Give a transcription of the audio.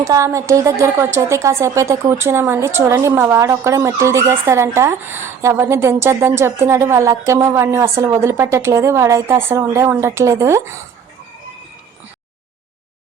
ఇంకా మెట్ల దగ్గరకు వచ్చి అయితే కాసేపు అయితే కూర్చున్నామండి. చూడండి, మా వాడు ఒక్కడే మెట్లు దిగేస్తాడంట, ఎవరిని దించొద్దని చెప్తున్నాడు. వాళ్ళ అక్కేమో వాడిని అసలు వదిలిపెట్టట్లేదు, వాడైతే అసలు ఉండట్లేదు.